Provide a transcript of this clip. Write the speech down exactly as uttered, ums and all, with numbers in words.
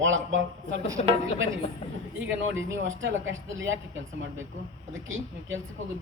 ಒಳಕ್ ಬಾ. ಸ್ವಲ್ಪ ಸುಮ್ಮನೆ ಇರಿ, ಬನ್ನಿ ನೀವು. ಈಗ ನೋಡಿ, ನೀವು ಅಷ್ಟೆಲ್ಲ ಕಷ್ಟದಲ್ಲಿ ಯಾಕೆ ಕೆಲಸ ಮಾಡಬೇಕು? ಅದಕ್ಕೆ ನೀವು ಕೆಲ್ಸಕ್ಕೆ ಹೋಗೋದು.